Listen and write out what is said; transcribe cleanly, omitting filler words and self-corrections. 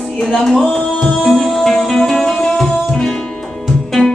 Y el amor.